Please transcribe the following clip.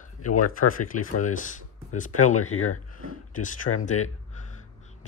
It worked perfectly for this pillar here. Just trimmed it.